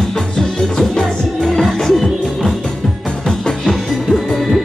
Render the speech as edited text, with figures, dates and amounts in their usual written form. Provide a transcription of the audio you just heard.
춤추며 신나지.